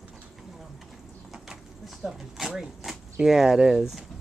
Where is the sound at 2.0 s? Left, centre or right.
Right.